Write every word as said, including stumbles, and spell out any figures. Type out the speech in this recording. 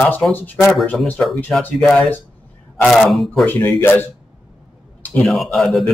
Milestone subscribers, I'm gonna start reaching out to you guys. Um, of course, you know, you guys, you know, uh, the, the